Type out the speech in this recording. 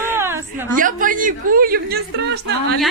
Я паникую, мне страшно.